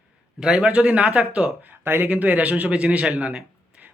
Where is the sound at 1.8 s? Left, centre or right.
Right.